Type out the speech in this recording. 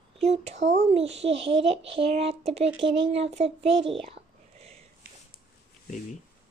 You told me she hated hair at the beginning of the video. Maybe.